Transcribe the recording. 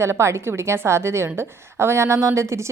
ചിലപ്പോൾ അടുക്കി പിടിക്കാൻ സാധ്യതയുണ്ട്. അപ്പോൾ ഞാനന്നുകൊണ്ട് തിരിച്ച്.